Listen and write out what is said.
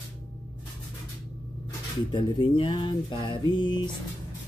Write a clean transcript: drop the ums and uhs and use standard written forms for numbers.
Italy rin yan, Paris.